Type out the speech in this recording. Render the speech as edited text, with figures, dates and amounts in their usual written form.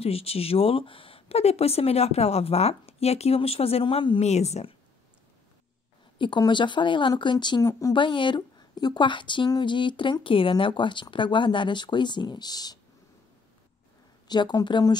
De tijolo, para depois ser melhor para lavar. E aqui vamos fazer uma mesa. E como eu já falei lá no cantinho, um banheiro e o quartinho de tranqueira, né? O quartinho para guardar as coisinhas. Já compramos